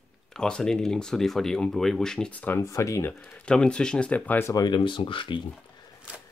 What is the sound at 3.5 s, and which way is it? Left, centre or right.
Speech, centre.